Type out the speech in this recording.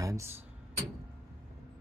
Hands.